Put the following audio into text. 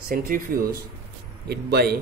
Centrifuge it by